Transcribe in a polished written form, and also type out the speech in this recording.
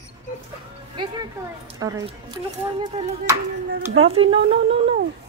Get your toy. Aray. Kinukuha niya talaga din ang laro. Buffy, no, no, no, no.